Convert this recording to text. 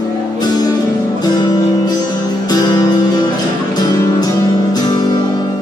(no speech)